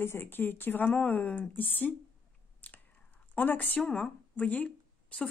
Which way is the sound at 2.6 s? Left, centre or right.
Left.